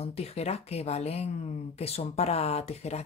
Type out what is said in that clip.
Son tijeras que valen, que son para tijeras.